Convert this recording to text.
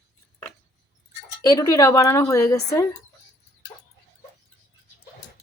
এই রুটিটাও বানানো হয়ে গেছে।